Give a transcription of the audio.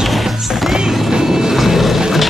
Steve.